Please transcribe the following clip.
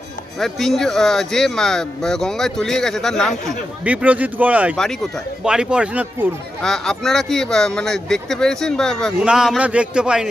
মানে তিনজন যে গঙ্গায় তলিয়ে গেছে তার নাম কি? বিপ্রজিৎ গড়াই। বাড়ি কোথায়? বাড়ি পরেশনাথপুর। আপনারা কি মানে দেখতে পেরেছেন বা না, আমরা দেখতে পাইনি।